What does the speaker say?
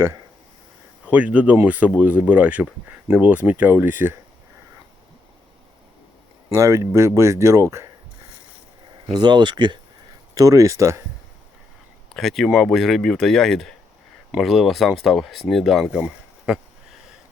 Хоч додому з собою забирай, щоб не було сміття у лісі. Навіть без дірок. Залишки туриста. Хотів, мабуть, грибів та ягід. Можливо, сам став сніданком.